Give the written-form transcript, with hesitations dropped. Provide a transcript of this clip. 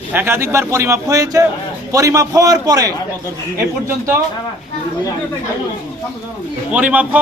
একাধিকবার পরিমাপ হয়েছে। পরিমাপ হওয়ার পরে এ পর্যন্ত পরিমাপ।